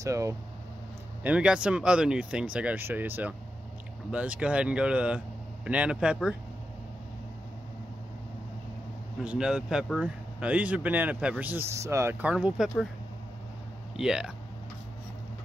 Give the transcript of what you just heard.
So, and we got some other new things I got to show you. So, but let's go ahead and go to banana pepper. There's another pepper. Now these are banana peppers. This is carnival pepper. Yeah.